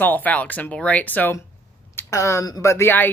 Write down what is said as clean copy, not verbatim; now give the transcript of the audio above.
All a phallic symbol, right? So, but the